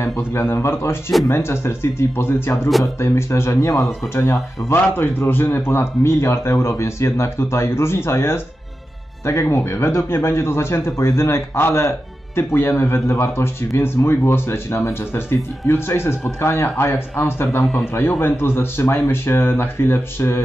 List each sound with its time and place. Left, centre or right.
0.0 s speech: left
4.6 s speech: left